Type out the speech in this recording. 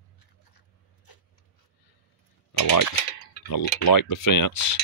I like the fence.